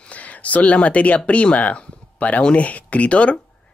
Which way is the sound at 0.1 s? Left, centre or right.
Left.